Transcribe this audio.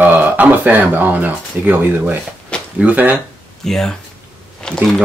I'm a fan, but I don't know. It could go either way. You a fan? Yeah. You think you